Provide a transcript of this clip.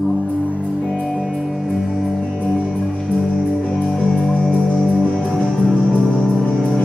(no speech)